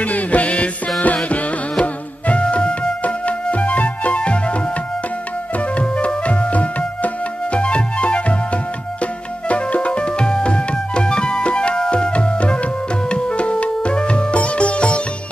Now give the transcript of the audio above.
है सारा।